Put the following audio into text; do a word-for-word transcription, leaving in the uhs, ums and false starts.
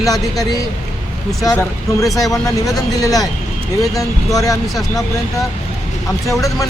जिल्हाधिकारी तुषार ठोंबरे साहेबांना निवेदन दिलेलं आहे. निवेदनद्वारे आम्ही शासनापर्यंत आमचं एवढंच म्हणणं.